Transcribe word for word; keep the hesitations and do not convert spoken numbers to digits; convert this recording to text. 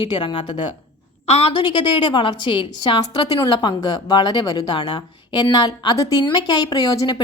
മുന്നിട്ടിറങ്ങാത്തത്. ആധുനികതയുടെ വളർച്ചയിൽ ശാസ്ത്രത്തിനുള്ള പങ്ക് വളരെ വലുതാണ്. എന്നാൽ അത് തിന്മയ്ക്കായി പ്രയോജനപ്പെടു.